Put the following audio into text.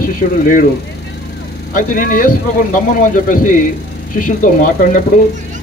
శిష్యుడు లేడు. అయితే నేను యేసు ప్రభువుని నమ్మను అని చెప్పేసి శిష్యులతో మాట్లాడినప్పుడు.